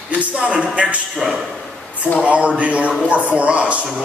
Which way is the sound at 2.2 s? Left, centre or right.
Right.